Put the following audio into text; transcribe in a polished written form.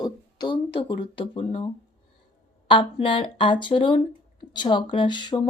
অত্যন্ত গুরুত্বপূর্ণ। আপনার আচরণ ঝগড়ার সময়।